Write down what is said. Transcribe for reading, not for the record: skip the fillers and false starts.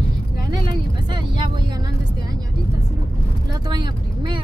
Gané el año pasado y ya voy ganando este año ahorita, sí. El otro año primero.